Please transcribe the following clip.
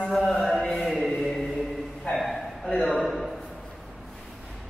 হ্যাঁ, তাহলে দাও।